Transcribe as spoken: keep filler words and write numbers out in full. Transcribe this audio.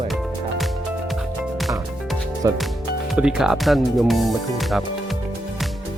ครับ อ่าสวัสดีครับท่านยมทูตครับ